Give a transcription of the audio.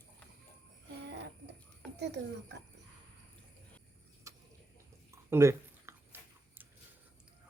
ഇത് തിന്നോക്കാം. ഉണ്ട്.